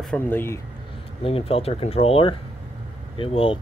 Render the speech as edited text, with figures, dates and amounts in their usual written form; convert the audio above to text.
From the Lingenfelter controller, it will